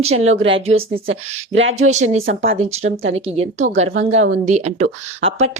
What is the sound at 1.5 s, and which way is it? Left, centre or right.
Speech, right.